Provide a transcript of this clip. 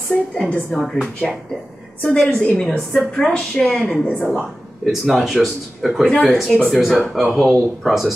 It and does not reject it. So there is immunosuppression and there's a lot. It's not just a quick fix, but there's a whole process.